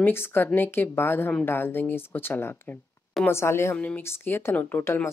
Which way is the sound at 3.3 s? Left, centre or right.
Left.